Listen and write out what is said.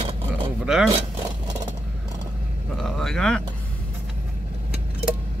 Over there. Like that.